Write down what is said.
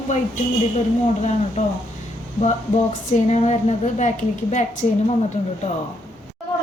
വൈറ്റും കൂടിയിട്ടുള്ള ഒരു മോഡലാണ് കേട്ടോ. ബോക്സ് ചെയിനാണ് വരുന്നത്. ബാക്കിലേക്ക് ബാക്ക് ചെയിനും വന്നിട്ടുണ്ട് കേട്ടോ.